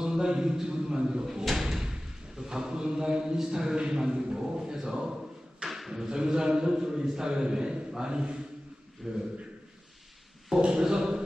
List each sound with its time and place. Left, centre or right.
0.0 s a man's voice: centre
1.4 s speech: centre; by 8.4 s right
9.0 s speech: centre
10.6 s a man's voice: centre